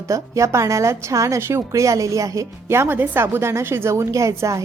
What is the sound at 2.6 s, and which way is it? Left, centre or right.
A woman's voice, right.